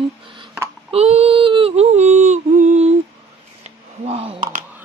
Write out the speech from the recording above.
Wow.